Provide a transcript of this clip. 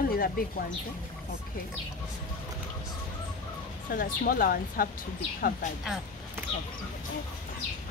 Only the big ones, eh? Okay. So the smaller ones have to be covered up. Okay.